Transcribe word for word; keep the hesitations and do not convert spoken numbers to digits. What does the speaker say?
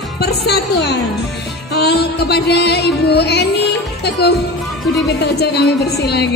Persatuan. Kepada Ibu Eni Teguh Budi Pitojo kami persilakan.